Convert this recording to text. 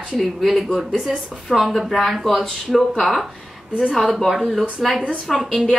Actually really good. This is from the brand called Shloka. This is how the bottle looks like. This is from India.